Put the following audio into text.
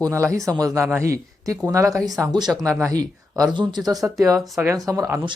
कोणालाही समजणार नाही. ती कोणाला काही सांगू शकणार नाही. अर्जुन तिचं सत्य सगळ्यांसमोर आणू.